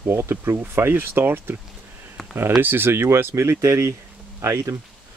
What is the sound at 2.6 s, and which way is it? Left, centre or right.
Speech, right.